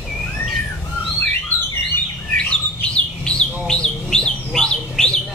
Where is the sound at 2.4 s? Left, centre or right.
Centre.